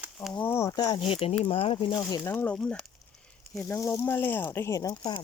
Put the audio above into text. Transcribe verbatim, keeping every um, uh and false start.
อ๋อแต่อันเห็ดอันนี้มาแล้วพี่น้องเห็ดนางล้มนะ เห็ดนางล้มมาแล้วได้เห็ดนางฟ้า